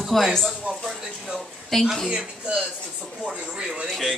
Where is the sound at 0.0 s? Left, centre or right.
Centre.